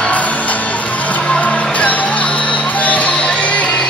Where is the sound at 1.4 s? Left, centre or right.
Left.